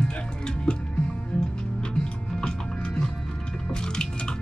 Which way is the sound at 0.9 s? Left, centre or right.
Left.